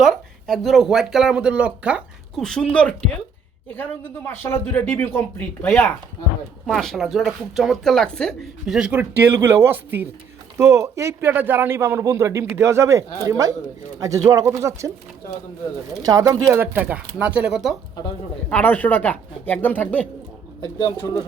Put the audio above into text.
এক জোড়া হোয়াইট কালারের মধ্যে লক্ষা, খুব সুন্দর টেল। এখানেও কিন্তু মার্শাল্লাহ দুইটা ডিবি কমপ্লিট ভাইয়া। হ্যাঁ ভাই। মার্শাল্লাহ জোড়াটা খুব চমৎকার লাগছে, বিশেষ করে টেলগুলো অস্থির। তো এই পেয়ারটা যারা নিবে আমার বন্ধুরা, ডিম কি দেওয়া যাবে করিম ভাই? আচ্ছা, জোড়া কত যাচ্ছেন? চা দাম 2000 ভাই। চা দাম 2000 টাকা, না চাইলে কত? 1800 টাকা। 1800 টাকা একদম থাকবে? একদম 1600।